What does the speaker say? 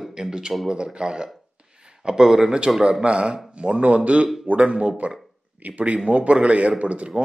என்று சொல்வதற்காக. அப்ப இவர் என்ன சொல்றாருன்னா, ஒன்று வந்து உடன் மூப்பர், இப்படி மூப்பர்களை ஏற்படுத்திருக்கோம்.